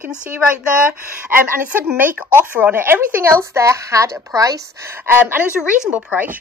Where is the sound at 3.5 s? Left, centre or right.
Right.